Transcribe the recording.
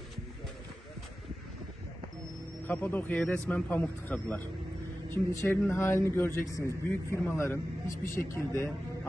Kapadokya'ya resmen pamuk tıkadılar. Şimdi içerinin halini göreceksiniz. Büyük firmaların hiçbir şekilde